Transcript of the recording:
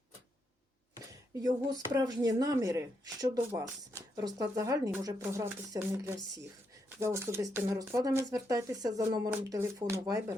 Його справжні наміри щодо вас. Розклад загальний, може програтися не для всіх. За особистими розкладами звертайтеся за номером телефону Viber.